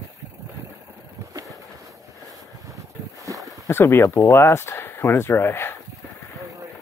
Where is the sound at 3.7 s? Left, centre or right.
Left.